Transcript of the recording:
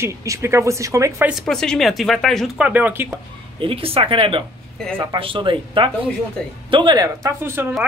Explicar a vocês como é que faz esse procedimento. E vai estar junto com a Abel aqui. Ele que saca, né, Abel? É. Essa parte toda aí, tá? Tamo junto aí. Então, galera, tá funcionando.